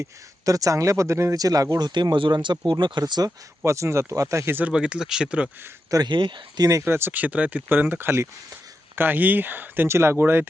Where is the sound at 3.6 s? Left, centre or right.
Right.